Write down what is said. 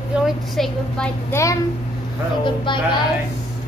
We're going to say goodbye to them. Hello. Say goodbye, Bye. Guys.